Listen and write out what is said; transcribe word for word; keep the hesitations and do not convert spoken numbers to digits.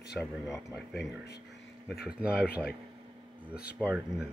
severing off my fingers, which with knives like the Spartan and